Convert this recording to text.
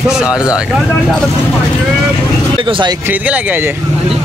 60,000 का। देखो साई खरीद के लेके आए जे?